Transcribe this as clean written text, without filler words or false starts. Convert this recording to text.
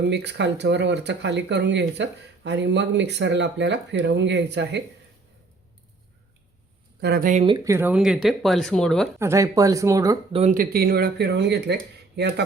Mix खालचं वर, वरचं खाली करून घ्यायचं आणि मग मिक्सरला आपल्याला फिरवून घ्यायचं आहे. तर आता हे मी फिरवून घेते पल्स मोडवर. आता हे पल्स मोडवर 2 ते 3 वेळा फिरवून घेतले. यात.